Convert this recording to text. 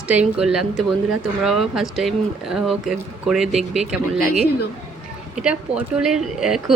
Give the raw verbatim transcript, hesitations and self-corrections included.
Time করলাম। তো বন্ধুরা, তোমরাও ফার্স্ট টাইম হোক করে দেখবে কেমন লাগে। এটা পটলের।